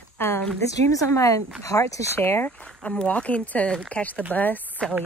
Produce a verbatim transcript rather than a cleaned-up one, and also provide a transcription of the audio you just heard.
Um, this dream is on my heart to share. I'm walking to catch the bus, so.